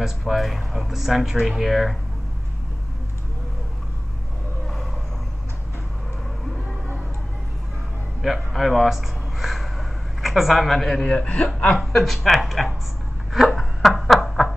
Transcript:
Misplay of the century here. Yep, I lost. Because I'm an idiot. I'm a jackass.